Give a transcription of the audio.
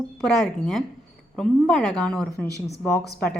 சூப்பராக இருக்குங்க. ரொம்ப அழகான ஒரு finishings, box pattern.